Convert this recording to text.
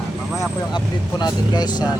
Mamaya po yung update po natin guys sa